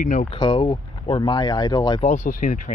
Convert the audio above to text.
No Ko or My Idol. I've also seen it